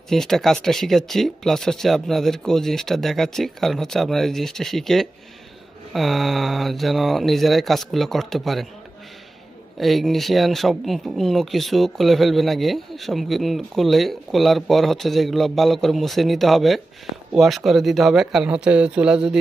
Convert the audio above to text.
জিনিসটা কাজটা শিখাচ্ছি, প্লাস হচ্ছে আপনাদেরকেও জিনিসটা দেখাচ্ছি, কারণ হচ্ছে আপনারা এই জিনিসটা শিখে যেন নিজেরাই কাজগুলো করতে পারেন। এই ইগনিশিয়ান সম্পূর্ণ কিছু খুলে ফেলবেন আগে, সম্পূর্ণ খোলার পর হচ্ছে যেগুলো ভালো করে মুছে নিতে হবে, ওয়াশ করে দিতে হবে। কারণ হচ্ছে চুলা যদি